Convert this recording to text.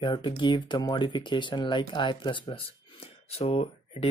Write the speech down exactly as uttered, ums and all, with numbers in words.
We have to give the modification like I plus plus. So it is.